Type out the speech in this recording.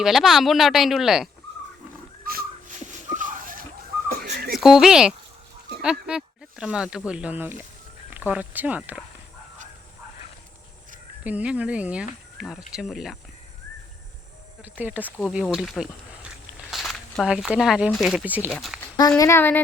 വല്ല പാമ്പുണ്ടാവട്ടെ അതിന്റെ ഉള്ളിൽ. സ്കൂബിയേ, എത്ര ഭാഗത്ത് പുല്ലൊന്നുമില്ല, കുറച്ച് മാത്രം. പിന്നെ അങ്ങോട്ട് നീങ്ങിയാൽ നിറച്ചും പുല്ല. വൃത്തികെട്ട സ്കൂബി ഓടിപ്പോയി. ഭാഗ്യത്തിന് ആരെയും പേടിപ്പിച്ചില്ല. അങ്ങനെ അവൻ.